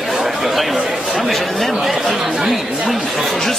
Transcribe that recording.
Le pain, là. Non, mais je l'aime. Oui, il faut juste.